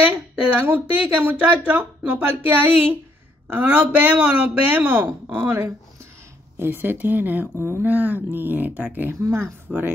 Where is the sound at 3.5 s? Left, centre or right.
Right.